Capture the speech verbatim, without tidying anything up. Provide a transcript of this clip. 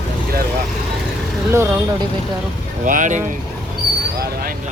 விற்கிறாரு, வா. உள்ள ஒரு ரவுண்ட் அப்படியே போயிட்டு வரோம். வாடி வாடி, வாங்கிக்கலாம்.